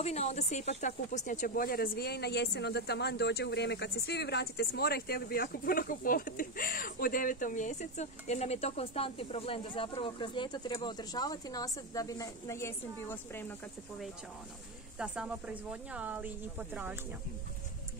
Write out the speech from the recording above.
Onda se ipak ta kupusnjača bolje razvija i na jesen onda taman dođe u vrijeme kad se svi vi vratite s mora i htjeli bi jako puno kupovati u 9. mjesecu, jer nam je to konstantni problem da zapravo kroz ljeto treba održavati nasad da bi na jesen bilo spremno kad se poveća ta sama proizvodnja, ali i potražnja.